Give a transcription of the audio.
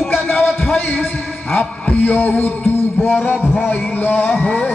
का गावत हईस आ पियऊ तू बर भइल हो।